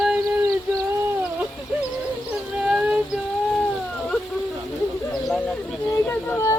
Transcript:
నా బిడ్డ.